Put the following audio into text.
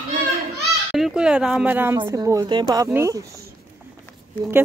बिल्कुल आराम आराम से बोलते हैं। पावनी।